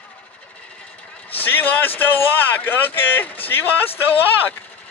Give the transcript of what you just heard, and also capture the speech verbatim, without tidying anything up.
She wants to walk, okay. She wants to walk.